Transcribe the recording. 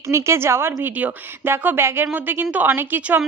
পিকনিকে যাওয়ার ভিডিও। দেখো ব্যাগের মধ্যে কিন্তু অনেক কিছু আমরা।